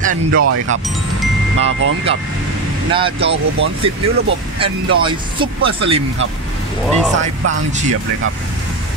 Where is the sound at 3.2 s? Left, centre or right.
Right.